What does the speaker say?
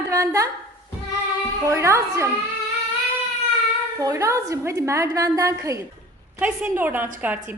Merdivenden. Poyraz'cığım. Poyraz'cığım hadi merdivenden kayın. Kay, seni de oradan çıkartayım.